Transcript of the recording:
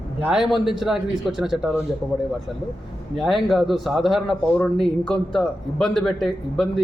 న్యాయం అందించడానికి తీసుకొచ్చిన చట్టాలు అని చెప్పబడే వాటిల్లో న్యాయం కాదు, సాధారణ పౌరుణ్ణి ఇంకొంత ఇబ్బంది.